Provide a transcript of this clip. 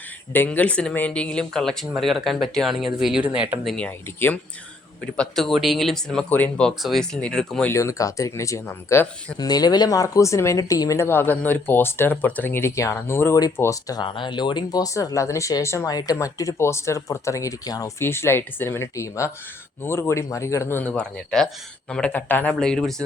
Dangal സിനിമേന്റെങ്കിലും collection മറികടക്കാൻ പറ്റുകയാണെങ്കിൽ അത് വലിയൊരു നേട്ടം തന്നെയായിരിക്കും. ഒരു 10 കോടിയെങ്കിലും cinema Korean box ഓഫീസിൽ നേടിയെടുക്കുമോ ഇല്ലയോ എന്ന് കാത്തിരിക്കണേ ചെയ്യാം നമുക്ക്. നിലവിലെ മാർക്കോ സിനിമേന്റെ ടീമിന്റെ ഭാഗത്തു നിന്ന് ഒരു പോസ്റ്റർ പുറത്തിറങ്ങിയിരിക്കുകയാണ്. 100 കോടി പോസ്റ്ററാണ്. ലോഡിംഗ് പോസ്റ്റർ അല്ല, അതിന് ശേഷമായിട്ട് മറ്റൊരു പോസ്റ്റർ പുറത്തിറങ്ങിയിരിക്കുകയാണ്. ഒഫീഷ്യലായിട്ട് സിനിമേന്റെ ടീം 100 കോടി മറികടന്നു എന്ന് പറഞ്ഞിട്ട് നമ്മുടെ കട്ടാന ബ്ലേഡ് പിടിച്ച്.